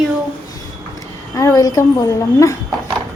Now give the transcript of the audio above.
R welcome বললাম না।